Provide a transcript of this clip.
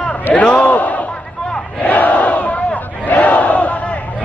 Hidup.